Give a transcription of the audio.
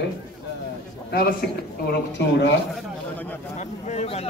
N'abasigaye basobola okutuula.